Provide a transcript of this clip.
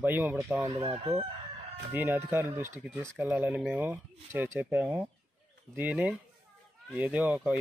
భయం పుడతా ఉంది మాకు. దీని అధికారుల దృష్టికి తీసుకెళ్లాలని మేము చెప్పాము. దీన్ని ఏదో ఒక.